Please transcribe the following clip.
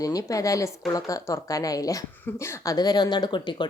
ഇനിയിപ്പോൾ ഏതായാലും സ്കൂളൊക്കെ തുറക്കാനായില്ലേ, അതുവരെ ഒന്നാട് കൊട്ടിക്കോട്ടെ.